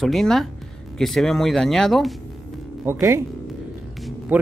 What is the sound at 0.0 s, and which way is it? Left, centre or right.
Speech, centre.